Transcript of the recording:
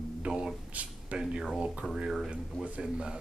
Don't spend your whole career within that.